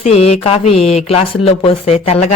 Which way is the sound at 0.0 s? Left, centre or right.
Left.